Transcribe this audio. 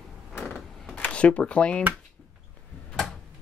Super clean.